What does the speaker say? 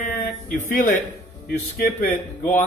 You feel it, you skip it, go on.